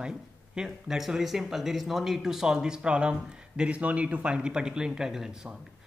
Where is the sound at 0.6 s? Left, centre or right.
Centre.